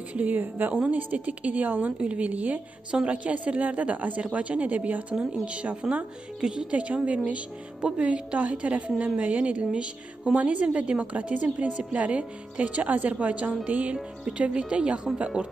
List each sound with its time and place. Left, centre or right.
0.1 s a woman's voice: right
0.8 s a woman's voice: right
2.9 s speech: right
3.3 s a woman's voice: right
6.4 s speech: centre
6.7 s a woman's voice: right
7.8 s speech: right
8.4 s a woman's voice: right
10.3 s a woman's voice: right
14.3 s speech: right